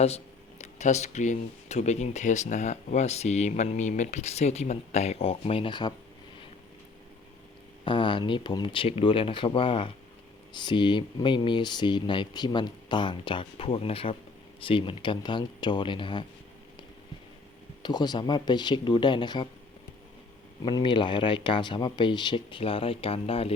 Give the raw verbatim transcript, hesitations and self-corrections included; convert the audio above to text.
Touch Screen to Breaking Test นะฮะ ว่าสีมันมีเม็ดพิกเซลที่มันแตกออกไหมนะครับ อ่า นี่ผมเช็คดูแล้วนะครับว่า สีไม่มีสีไหนที่มันต่างจากพวกนะครับ สีเหมือนกันทั้งจอเลยนะฮะ ทุกคนสามารถไปเช็คดูได้นะครับ มันมีหลายรายการสามารถไปเช็คทีละรายการได้เลย